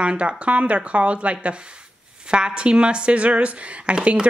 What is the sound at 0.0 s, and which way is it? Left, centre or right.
Speech, right.